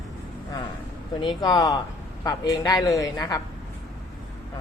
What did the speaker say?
ตัวนี้ก็ปรับเองได้เลยนะครับ